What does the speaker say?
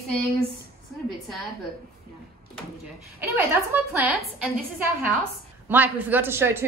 Things. It's a little bit sad, but yeah, what can you do? Anyway, that's all my plants, and this is our house. Mike, we forgot to show two.